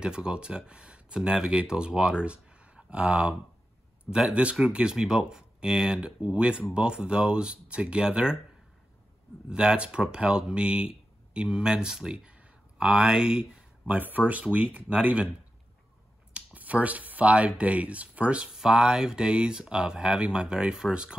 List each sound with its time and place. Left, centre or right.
0.0 s speech: centre
9.5 s speech: centre
13.9 s speech: right
16.3 s speech: right
18.5 s speech: centre